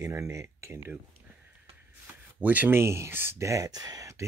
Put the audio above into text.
Internet can do. Which means that